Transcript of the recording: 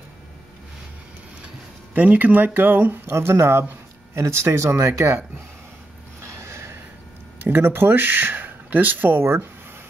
Then you can let go of the knob and it stays on that gap. You're going to push this forward.